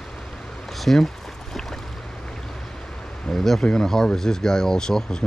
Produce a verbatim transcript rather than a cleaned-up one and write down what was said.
See him? We're definitely gonna harvest this guy also. It's